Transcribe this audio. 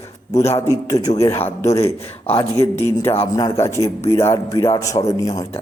বুধাদিত্য যোগের হাত ধরে আজকের দিনটা আপনার কাছে বিরাট বিরাট স্মরণীয় হয়ে থাকে।